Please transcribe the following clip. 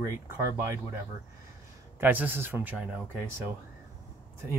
Rate, carbide, whatever. Guys, this is from China, okay? So, you